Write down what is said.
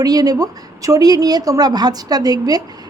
ছড়িয়ে নেব। ছড়িয়ে নিয়ে তোমরা ভাঁজটা দেখবে।